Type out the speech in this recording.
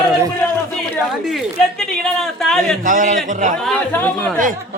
செத்துட்டீங்கன்னா நான் தாலி எடுத்து. சாக மாட்டேன்.